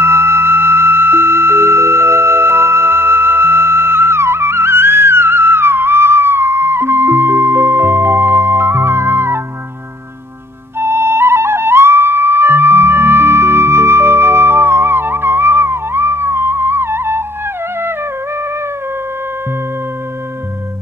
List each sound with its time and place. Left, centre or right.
0.0 s music: right
10.8 s flute: right